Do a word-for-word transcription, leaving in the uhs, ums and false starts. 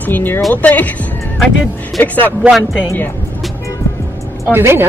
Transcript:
Year old things. I did Except one thing. Yeah. Do they know?